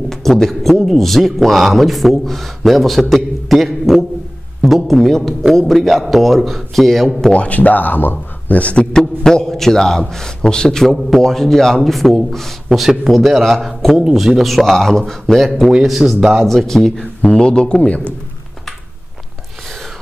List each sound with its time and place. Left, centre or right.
0.1 s a sound: centre
0.9 s a man's voice: centre
7.3 s speech: left
8.5 s speech: left
8.9 s a man's voice: centre
15.7 s a man's voice: centre
16.4 s a man's voice: centre
17.2 s speech: left